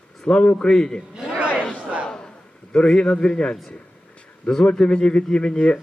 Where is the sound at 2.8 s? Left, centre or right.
Centre.